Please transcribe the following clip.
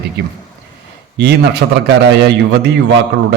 ഈ നക്ഷത്രക്കാരായ യുവതി യുവാക്കളുടെ